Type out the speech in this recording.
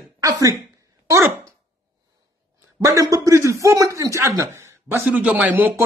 Afrique, Europe, ba dem ba Brésil, foo mënti dem ci àdduna, Bassirou Diomaye moo.